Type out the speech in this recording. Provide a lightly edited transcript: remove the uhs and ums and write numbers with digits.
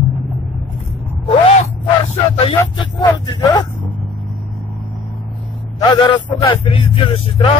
Ох, Порше-то, ёптить-моптить, а! Надо распугать впереди движущий транспорт.